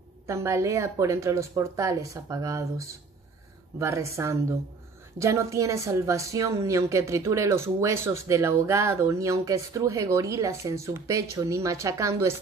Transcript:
Tambalea por entre los portales apagados. Va rezando. Ya no tiene salvación ni aunque triture los huesos del ahogado, ni aunque estruje gorilas en su pecho, ni machacando.